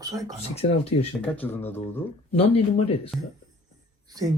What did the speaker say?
歳かな。 86 yaşında. Kaç yılında doğdu? 何年生まれですか？